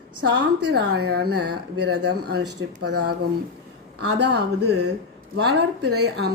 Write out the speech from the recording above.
சாந்திராயண விரதம் அனுஷ்டிப்பதாகும். அதாவது வளர்ப்பிறை.